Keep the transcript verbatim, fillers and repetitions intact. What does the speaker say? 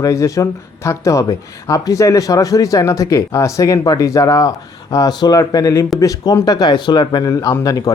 Authorisation থাকতে হবে। আপনি চাইলে সরাসরি চায়না থেকে সেকেন্ড পার্টি যারা সোলার প্যানেল বেশ কম টাকায় সোলার প্যানেল আমদানি করে।